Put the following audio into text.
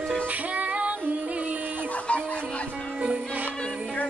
Anything.